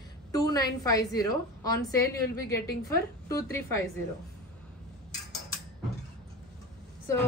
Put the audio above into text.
2950. On sale you will be getting for 2350. So.